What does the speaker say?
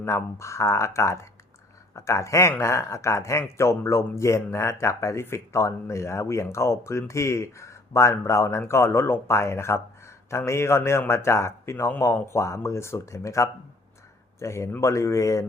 นำพาอากาศแห้งนะฮะอากาศแห้งจมลมเย็นนะฮะจากแปซิฟิกตอนเหนือเหวี่ยงเข้าพื้นที่บ้านเรานั้นก็ลดลงไปนะครับ ทั้งนี้ก็เนื่องมาจากพี่น้องมองขวามือสุดเห็นไหมครับ จะเห็นบริเวณ